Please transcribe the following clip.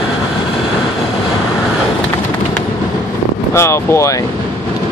Oh boy.